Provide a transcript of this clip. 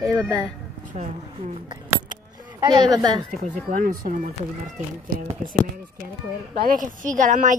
E vabbè. Cioè, E vabbè. Queste cose qua non sono molto divertenti, perché se vai a rischiare quello. Guarda che figa la maglia.